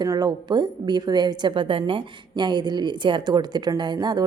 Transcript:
ഉപ്പ് ബീഫ് വേവിച്ചപ്പോൾ തന്നെ ഞാൻ ഇതിൽ ചേർത്ത് കൊടുത്തിട്ടുണ്ടായിരുന്നു.